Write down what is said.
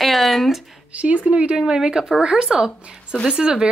And she's gonna be doing my makeup for rehearsal. So this is a very